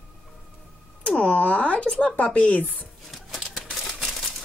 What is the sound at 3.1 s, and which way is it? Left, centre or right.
Typewriter, centre.